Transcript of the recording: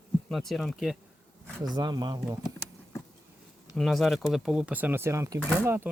На ці рамки замало. Вона зараз, коли полупиться на ці рамки бджола, то